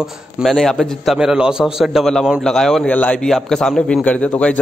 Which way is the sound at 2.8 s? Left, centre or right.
Left.